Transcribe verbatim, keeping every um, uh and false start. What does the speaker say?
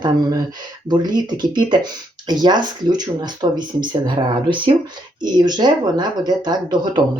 Там бурліти, кипіти. Я сключу на сто вісімдесят градусів, і вже вона буде так до готовності.